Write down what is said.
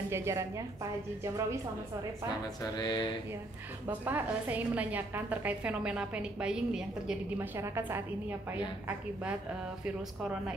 Jajarannya, Pak Haji Jamrawi, selamat sore Pak. Selamat sore. Ya, Bapak, saya ingin menanyakan terkait fenomena panic buying nih yang terjadi di masyarakat saat ini ya Pak ya, akibat virus corona.